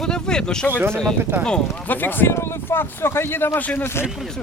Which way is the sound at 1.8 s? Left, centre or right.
Left.